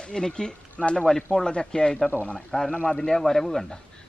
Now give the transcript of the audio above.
എനിക്ക് നല്ല വലിപ്പമുള്ള ചക്കയായിട്ടാണ് തോന്നണേ. കാരണം അതിന്റെ വരവ് കണ്ട.